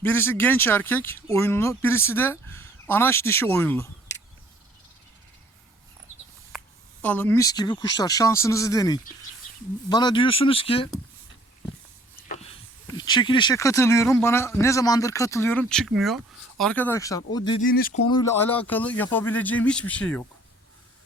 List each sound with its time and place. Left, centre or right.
0.0 s a man's voice: centre
7.0 s a man's voice: centre
12.3 s a sound: centre
13.0 s a man's voice: centre
17.6 s speech: left; by 20.2 s centre